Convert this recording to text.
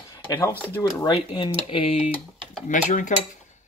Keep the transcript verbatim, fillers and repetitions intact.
It helps to do it right in a measuring cup.